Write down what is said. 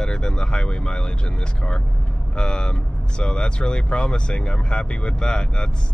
Better than the highway mileage in this car. So that's really promising. I'm happy with that. That's